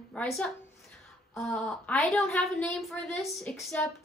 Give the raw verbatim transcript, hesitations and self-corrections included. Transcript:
Rise up. Uh, I don't have a name for this except